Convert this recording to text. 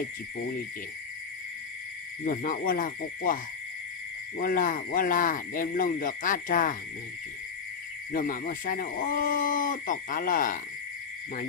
Chỉ bù đi chứ rồi nó qua là có qua qua là đem lông được cá cha rồi mà sai nó ô tọc cá là mà.